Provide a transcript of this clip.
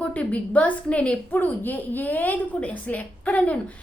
ఇంకోటి బిగ్ బాస్కి నేను ఎప్పుడు ఏది కూడా అసలు ఎక్కడ నేను.